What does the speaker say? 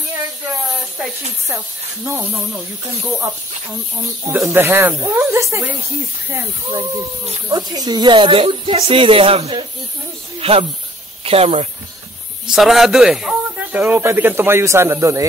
Near the statue itself. No. You can go up on The hand. On the statue. Where his hands like this. You can Okay. See, yeah, they have camera. Sarado eh. Pero pwede kang tumayo sana doon eh.